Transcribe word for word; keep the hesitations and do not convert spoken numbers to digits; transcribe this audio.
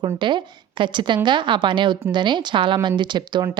ఉంటే ఖచ్చితంగా ఆ పని అవుతుందని చాలామంది చెప్తూ ఉంటారు.